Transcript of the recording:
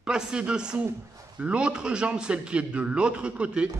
Passer dessous l'autre jambe, celle qui est de l'autre côté.